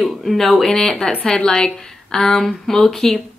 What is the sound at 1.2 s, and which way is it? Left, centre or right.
A woman's voice, left.